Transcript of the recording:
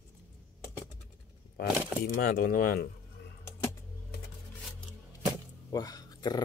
45 teman-teman. Wah, keren.